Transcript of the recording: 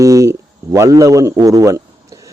வல்லவன் ஒருவன்.